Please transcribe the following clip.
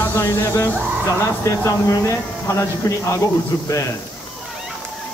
2011 The Last Steps and 胸原宿に顎うずめ。